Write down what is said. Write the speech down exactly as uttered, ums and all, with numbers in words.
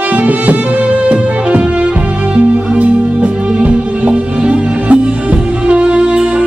(no speech)